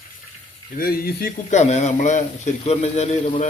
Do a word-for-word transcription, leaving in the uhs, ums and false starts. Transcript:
ഇത് ഈസി കുക്കാണ്. നമ്മളെ ശരിക്കും പറഞ്ഞു കഴിഞ്ഞാൽ നമ്മുടെ.